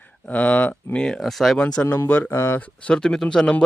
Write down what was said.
मी साहेबांचा number, sir तुम्ही तुमचा नंबर.